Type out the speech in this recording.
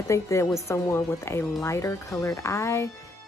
I think that with someone with a lighter colored eye,